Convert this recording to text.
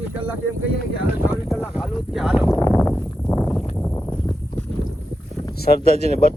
કલાક એમ કહીએ ને કે હાલો 24 કલાક હાલો કે હાલો. સરદારજીને.